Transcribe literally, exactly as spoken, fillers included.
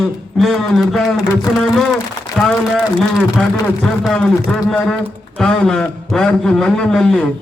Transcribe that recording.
మేము నిర్ధారణకు వచ్చినాము. కావున మేము ఈ పార్టీలో చేరుతామని చేరినారు. కావున వారికి మళ్ళీ మళ్ళీ.